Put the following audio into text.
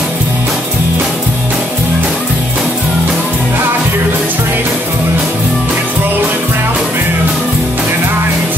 I hear the train a-comin', it's rolling round the bend, and I ain't.